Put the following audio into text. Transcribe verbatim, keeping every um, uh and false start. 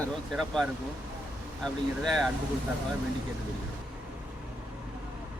சிறப்பாக இருக்கும் அப்படிங்கிறத அன்பு குழு சார்பாக வேண்டி கேட்டுக்கொள்கிறோம்.